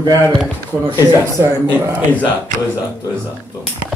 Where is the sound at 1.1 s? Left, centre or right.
Right.